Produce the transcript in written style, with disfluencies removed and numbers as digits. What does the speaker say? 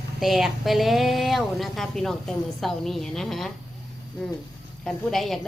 แตกไปแล้วนะคะ พี่น้อง แต่มื้อเช้านี้นะคะ คันผู้ใดอยาก